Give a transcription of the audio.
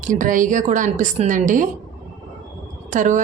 డ్రైగా కూడా అనిపిస్తుందండి. తరువాత.